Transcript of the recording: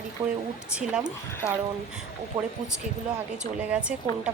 করে উঠছিলাম, কারণ উপরে পুচকেগুলো আগে চলে গেছে, কোনটা।